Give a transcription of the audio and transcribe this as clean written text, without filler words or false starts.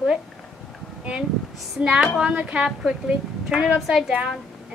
It and snap on the cap quickly, turn it upside down,